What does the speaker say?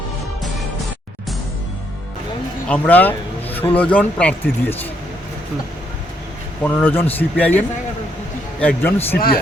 আমরা 16 জন প্রার্থী দিয়েছি, 15 জন সিপিআইএম, একজন সিপিআই।